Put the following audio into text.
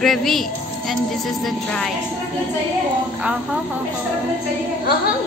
Gravy, and this is the dry.